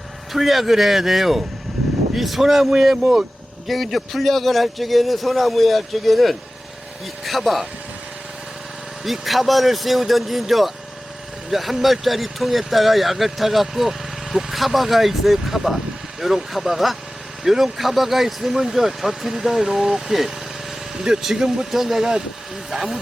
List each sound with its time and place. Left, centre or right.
0.3 s speech: centre
3.7 s speech: centre
9.0 s speech: centre